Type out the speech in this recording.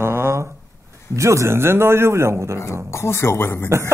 じゃあ全然大丈夫じゃん、小太郎さん。コースが覚えられない。